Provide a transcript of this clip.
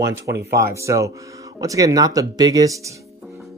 125. So once again, not the biggest